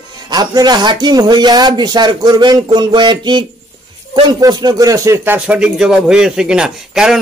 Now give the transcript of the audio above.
আপনারা হাকিম হইয়া বিচার করবেন কোন বয়াতি কোন প্রশ্ন করেছে তার সঠিক জবাব হয়েছে কিনা, কারণ।